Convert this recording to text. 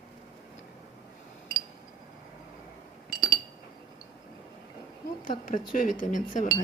Ну, так працює вітамін С в організмі.